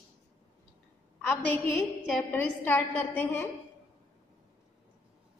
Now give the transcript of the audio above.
अब देखिए chapter start करते हैं।